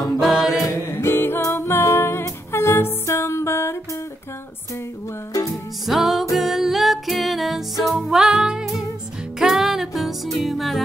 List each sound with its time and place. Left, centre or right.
0.2 s chant: centre
0.7 s a capella: left
1.5 s music: left
5.5 s music: centre